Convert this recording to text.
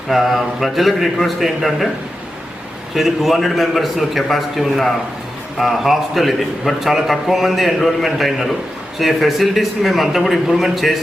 ప్రజలకు రిక్వెస్ట్ ఏంటంటే, సో ఇది 200 మెంబర్స్ కెపాసిటీ ఉన్న హాస్టల్ ఇది. బట్ చాలా తక్కువ మంది ఎన్రోల్మెంట్ అయినారు. సో ఈ ఫెసిలిటీస్ మేము అంతా కూడా ఇంప్రూవ్మెంట్ చేసి.